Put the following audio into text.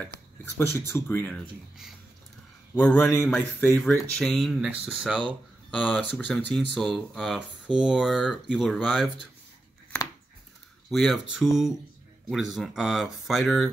Especially 2 green energy. We're running my favorite chain next to Cell, Super 17, so 4 Evil Revived. We have 2, what is this one? Fighter.